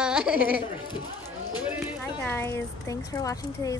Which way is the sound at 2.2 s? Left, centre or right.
Centre.